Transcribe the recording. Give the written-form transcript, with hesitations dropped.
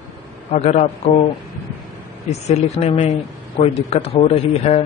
अगर आपको इससे लिखने में कोई दिक्कत हो रही है।